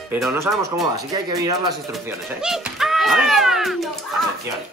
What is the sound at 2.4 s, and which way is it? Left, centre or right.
Music, centre.